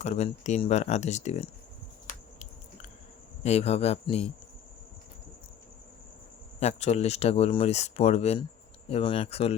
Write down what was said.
করবেন, তিনবার আদেশ দিবেন। এইভাবে আপনি 41টা গোলমরিচ পড়বেন এবং 41।